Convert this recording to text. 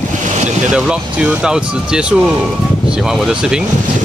今天的 vlog 就到此结束，喜欢我的视频，请。